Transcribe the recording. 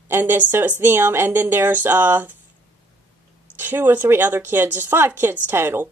And then, so it's them, and then there's 2 or 3 other kids. There's 5 kids total.